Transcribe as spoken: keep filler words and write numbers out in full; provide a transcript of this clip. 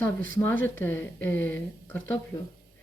Ставлю смажити е, картоплю.